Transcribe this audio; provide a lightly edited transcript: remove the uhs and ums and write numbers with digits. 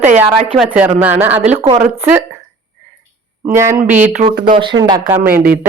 തയ്യാറാക്കി വച്ചേർന്നതാണ്. അതിൽ കുറച്ച് ഞാൻ ബീട്രൂട്ട് ദോശ ഉണ്ടാക്കാൻ വേണ്ടിയിട്ട്.